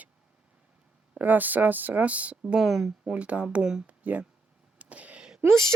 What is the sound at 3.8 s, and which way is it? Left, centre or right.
Speech, right.